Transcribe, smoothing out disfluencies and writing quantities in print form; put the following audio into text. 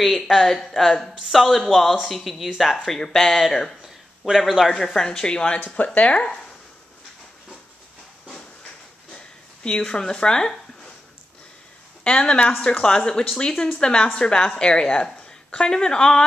Create a solid wall so you could use that for your bed or whatever larger furniture you wanted to put there. View from the front. And the master closet, which leads into the master bath area. Kind of an odd